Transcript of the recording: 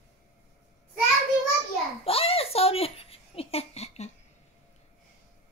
Saudi Arabia. Ah, Saudi Arabia.